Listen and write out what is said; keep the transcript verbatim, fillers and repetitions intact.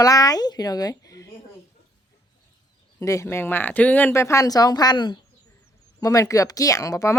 หลายพี่น้องเอ้ย เด้แมงมาถือเงินไปพันสองพัน บ่แม่นเกือบเกลี้ยงบ่ประมาณ